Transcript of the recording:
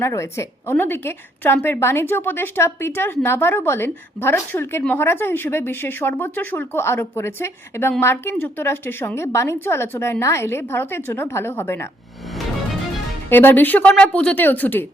রয়েছে। অন্যদিকে ট্রাম্পের বাণিজ্য উপদেষ্টা পিটার নাভারো বলেন, ভারত শুল্কের মহারাজা হিসেবে বিশ্বের সর্বোচ্চ শুল্ক আরোপ করেছে এবং মার্কিন যুক্তরাষ্ট্রের সঙ্গে বাণিজ্য আলোচনায় না এলে ভারতের জন্য ভালো হবে না। এবার বিশ্বকর্মা পুজোতেও ছুটি।